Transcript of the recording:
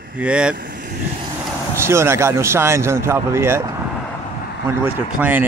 Yep. Still not got no signs on the top of it yet. Wonder what they're planning.